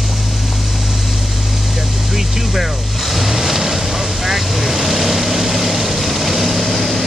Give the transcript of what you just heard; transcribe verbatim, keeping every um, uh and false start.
Got the three two barrels. All factory.